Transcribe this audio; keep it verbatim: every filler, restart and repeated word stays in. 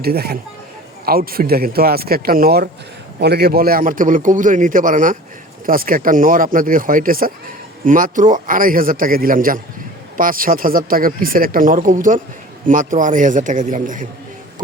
দেখেন আউটফিট দেখেন। তো আজকে একটা নর, অনেকে বলে আমার তো বলে কবুতর নিতে পারে না, তো আজকে একটা নর আপনাদেরকে হোয়াইট এসার মাত্র আড়াই হাজার টাকা দিলাম। যান, পাঁচ সাত হাজার টাকার পিসের একটা নর কবুতর মাত্র আড়াই হাজার টাকা দিলাম। দেখেন।